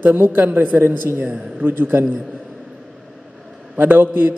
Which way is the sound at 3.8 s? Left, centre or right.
Right.